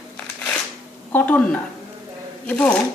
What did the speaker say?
Cotton না। এবং